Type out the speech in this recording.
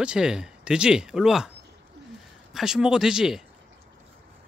그렇지. 돼지, 일로 와. 칼슘 먹어, 돼지.